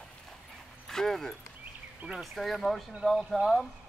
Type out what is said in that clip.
Pivot. We're going to stay in motion at all times.